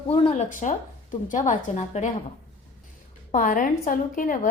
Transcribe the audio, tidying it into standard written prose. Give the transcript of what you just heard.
पूर्ण लक्ष तुमच्या वाचनाकडे हवं. पारायण चालू केल्यावर.